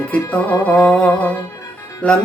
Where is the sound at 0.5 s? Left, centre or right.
Left.